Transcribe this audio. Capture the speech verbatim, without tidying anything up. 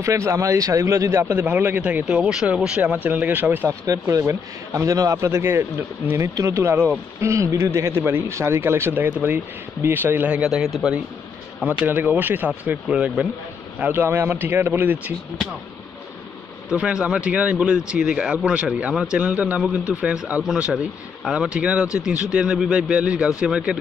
Friends, আমার এই শাড়িগুলো যদি আপনাদের ভালো লাগে থাকে তো অবশ্যই অবশ্যই আমার চ্যানেলটাকে সবাই সাবস্ক্রাইব করে দেবেন। আমি যেন আপনাদেরকে নিত্য নতুন আরও ভিডিও দেখাতে পারি, শাড়ি কালেকশন দেখাতে পারি, বিয়ের শাড়ি লেহেঙ্গা দেখাতে পারি। আমার চ্যানেলটাকে অবশ্যই সাবস্ক্রাইব করে রাখবেন। আর তো আমি আমার ঠিকানাটা বলে দিচ্ছি। তো ফ্রেন্ডস, আমার ঠিকানা আমি বলে দিচ্ছি, এদিকে আলপনা শাড়ি। আমার চ্যানেলটার নামও কিন্তু ফ্রেন্ডস আলপনা শাড়ি। আর আমার ঠিকানাটা হচ্ছে তিনশো তিরানব্বই বাই বিয়াল্লিশ গাউসিয়া মার্কেট।